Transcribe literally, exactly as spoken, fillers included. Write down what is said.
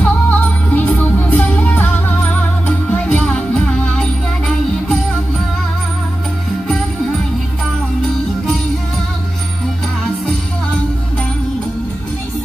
ให้สุขสำราญพยาธิหายอย่าได้มาพา มันหายให้เฝ้าหนีไกลห่างผู้ข้าสมหวังดังมุ่งให้